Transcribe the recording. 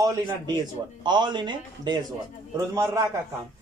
All in a day's work, all in a day's work, रोजमर्रा का काम।